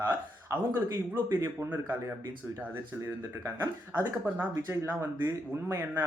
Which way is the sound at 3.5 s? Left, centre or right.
Right.